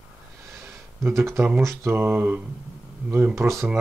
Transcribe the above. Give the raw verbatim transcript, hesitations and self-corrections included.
Это к тому, что, ну, им просто